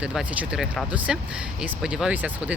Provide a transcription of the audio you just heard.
24 градуси. І сподіваюся сходити.